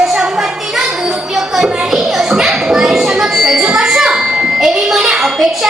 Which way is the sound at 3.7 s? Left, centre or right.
Centre.